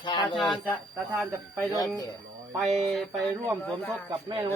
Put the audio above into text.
ตาชาญจะไปลงไปร่วมสมทบกับแม่